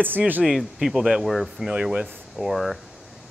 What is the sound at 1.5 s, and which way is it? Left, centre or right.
Speech, centre.